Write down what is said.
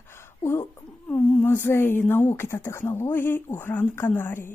У музеї науки та технологій у Гран-Канарії.